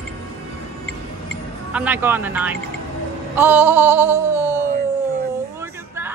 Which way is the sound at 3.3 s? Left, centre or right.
Centre.